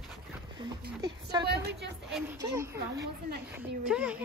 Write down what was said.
So where we just entered in from wasn't actually the original.